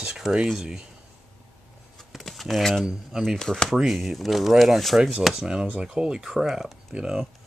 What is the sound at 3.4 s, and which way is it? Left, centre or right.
Speech, centre.